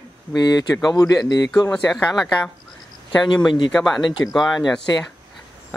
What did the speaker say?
Vì chuyển qua bưu điện thì cước nó sẽ khá là cao. Theo như mình thì các bạn nên chuyển qua nhà xe.